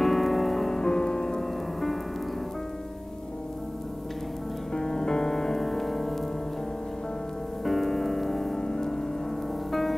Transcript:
(no speech)